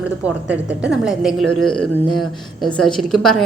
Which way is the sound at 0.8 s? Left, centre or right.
Centre.